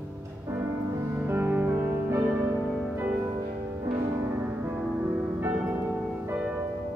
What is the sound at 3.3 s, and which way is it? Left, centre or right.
Music, right.